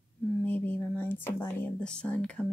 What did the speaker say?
Maybe remind somebody of the sun coming.